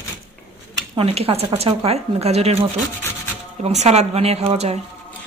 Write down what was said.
অনেকে কাঁচা কাঁচাও খায়, গাজরের মতো, এবং সালাদ বানিয়ে খাওয়া যায়।